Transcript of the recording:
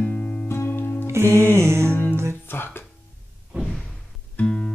In the fuck.